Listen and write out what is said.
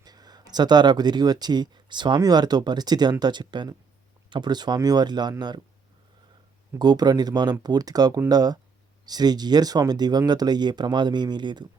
సతారాకు తిరిగి వచ్చి స్వామివారితో పరిస్థితి అంతా చెప్పాను. అప్పుడు స్వామివారిలా అన్నారు, గోపుర నిర్మాణం పూర్తి కాకుండా శ్రీ జీయర్ స్వామి దివంగతులయ్యే ప్రమాదమేమీ లేదు.